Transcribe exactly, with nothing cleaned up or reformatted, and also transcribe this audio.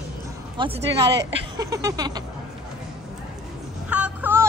One, two, three, not it. How cool.